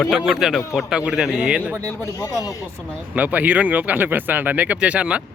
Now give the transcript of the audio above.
పొట్ట కుడితాడు, పొట్ట కుడితాడు. ఏంది? నిలబడి నిలబడి మోకాలు నొప్పి వస్తున్నాయి. నొప్ప హీరోయిన్ నొప్పి కనిపిస్తాడంట. మేకప్ చేశానా?